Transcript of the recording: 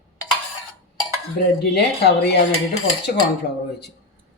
ബ്രെഡിനെ cover ചെയ്യാൻ വേണ്ടിയിട്ട് കുറച്ച് കോൺഫ്ലവർ ഒഴിച്ചു.